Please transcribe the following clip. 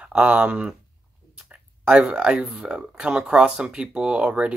I've come across some people already.